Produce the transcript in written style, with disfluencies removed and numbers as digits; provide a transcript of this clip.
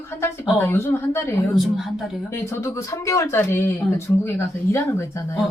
한 달씩 받아. 요즘은 한 달이에요. 요즘은 한 달이에요? 네, 저도 그 3개월짜리 그 중국에 가서 일하는 거 있잖아요.